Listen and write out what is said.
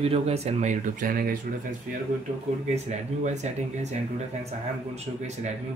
Video guys and my YouTube channel guys. Today friends we are going to code guys Redmi mobile setting guys, and today friends I am going to show guys Redmi.